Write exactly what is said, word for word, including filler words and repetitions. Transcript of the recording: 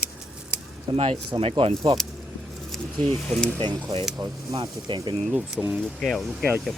สมัยสมัยก่อนพวก ที่คนแต่งข่อยเขามากจะแต่งเป็นรูปทรงลูกแก้ว ลูกแก้วจะ